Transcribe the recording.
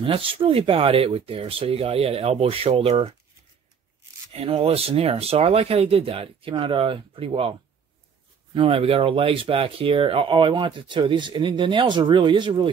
And that's really about it with there. So you got, yeah, elbow, shoulder, and all this in there. So I like how they did that. It came out pretty well. All right, we got our legs back here. Oh, I wanted to, these, and the nails are really, these are really